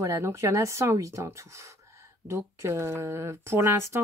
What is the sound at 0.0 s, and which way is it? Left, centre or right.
Speech, right.